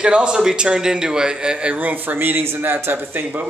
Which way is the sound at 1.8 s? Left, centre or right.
Right.